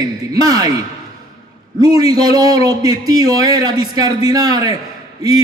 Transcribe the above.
Mai! L'unico loro obiettivo era di scardinare